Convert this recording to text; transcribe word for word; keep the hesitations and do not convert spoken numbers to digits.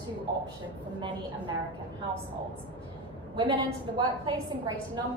Option for many American households. Women enter the workplace in greater numbers.